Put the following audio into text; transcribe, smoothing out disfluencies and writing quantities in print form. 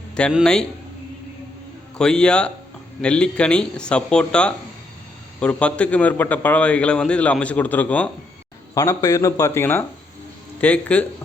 தென்னை, கொய்யா, நெல்லிக்கனி, சப்போட்டா, ஒரு 10க்கும் மேற்பட்ட பழ வகைகளை வந்து இதில் அமைச்சு கொடுத்துருக்கோம். பணப்பயிர்னு பார்த்தீங்கன்னா தேக்கு,